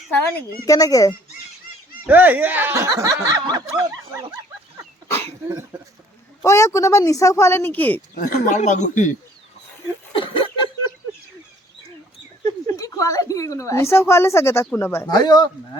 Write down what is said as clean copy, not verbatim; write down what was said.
চাবা নেকি? কেনেকে? অ, ইয়াক কোনোবা নিচা খোৱালে নেকি? মাল মাগুৰি। কি খোৱালে নেকি কোনোবাই? নিচা খোৱালে চাগে তাক কোনোবাই। নাই অ।